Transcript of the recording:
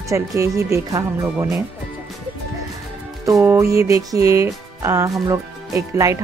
चल के ही देखा हम लोगों ने। तो ये देखिए हम लोग एक लाइट।